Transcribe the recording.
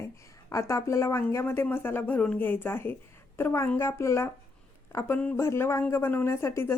आता आपल्याला वांग्यामध्ये मसाला भरून घ्यायचा आहे. तर वांगं आपल्याला आपण भरलं वांगं बनवण्यासाठी.